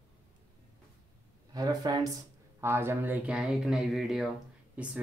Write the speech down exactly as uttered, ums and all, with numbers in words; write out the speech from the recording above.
Hello friends, आज हम लेके आए एक नई वीडियो। इस।